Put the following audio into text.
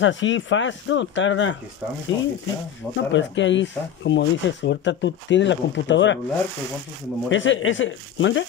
Así fácil, no tarda. Aquí está, mijo, aquí está. No tarda, pues es que ahí, como dices, ahorita tú tienes la computadora. Celular, pues, ¿cuántos de memoria? Ese, ¿mande?